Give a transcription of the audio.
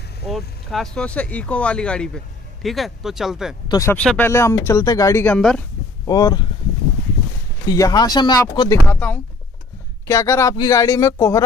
और ख़ासतौर से इको वाली गाड़ी पे। ठीक है, तो चलते हैं। तो सबसे पहले हम चलते हैं गाड़ी के अंदर और यहाँ से मैं आपको दिखाता हूँ कि अगर आपकी गाड़ी में कोहरा।